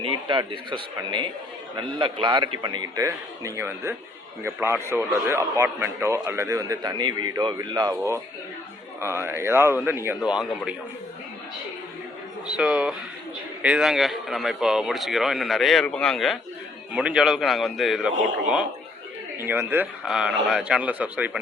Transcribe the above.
நீட்டாக டிஸ்கஸ் பண்ணி நல்லா கிளாரிட்டி பண்ணிக்கிட்டு நீங்கள் வந்து இங்கே பிளாட்ஸோ அல்லது அப்பார்ட்மெண்ட்டோ அல்லது வந்து தனி வீடோ வில்லாவோ ஏதாவது வந்து நீங்கள் வந்து வாங்க முடியும். ஸோ இதுதாங்க நம்ம இப்போ முடிச்சுக்கிறோம். இன்னும் நிறைய இருப்பாங்க. முடிஞ்ச அளவுக்கு நாங்கள் வந்து இதில் போட்டிருக்கோம். நீங்கள் வந்து நம்ம சேனலை சப்ஸ்கிரைப் பண்ணி.